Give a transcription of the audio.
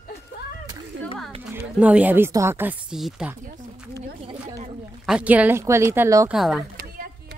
No había visto a casita. Aquí era la escuelita loca, va.